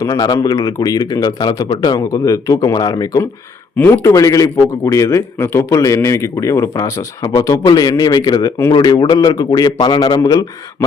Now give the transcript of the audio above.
நரம்புகள் இருக்கக்கூடிய இறுக்கங்கள் தளர்த்தப்பட்டு அவங்களுக்கு வந்து தூக்கம் வர ஆரம்பிக்கும். மூட்டு வலிகளை போக்கக்கூடியது இந்த தொப்புளில் எண்ணெய் வைக்கக்கூடிய ஒரு ப்ராசஸ். அப்போ தொப்புளில் எண்ணெய் வைக்கிறது உங்களுடைய உடலில் இருக்கக்கூடிய பல நரம்புகள்.